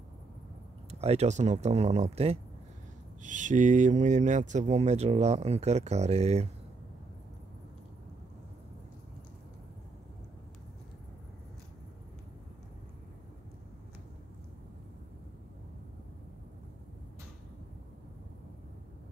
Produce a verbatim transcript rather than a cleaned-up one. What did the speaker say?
Aici o să noptăm la noapte și mâine dimineață vom merge la încărcare.